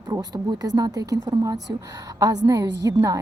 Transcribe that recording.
Просто будете знати як інформацію, а з нею з'єднаєте.